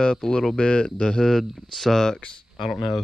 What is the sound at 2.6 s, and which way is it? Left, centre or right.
Speech, centre.